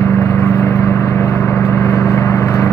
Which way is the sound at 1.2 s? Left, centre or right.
Left.